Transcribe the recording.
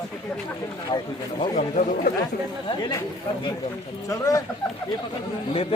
चल रे।